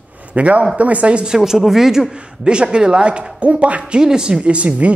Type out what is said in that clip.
Legal? Então é isso aí. Se você gostou do vídeo, deixa aquele like, compartilhe esse vídeo.